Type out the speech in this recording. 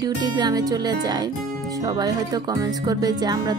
Duty গ্রামে চলে যায়। সবাই হয়তো কমেন্টস করবে যে আমরা।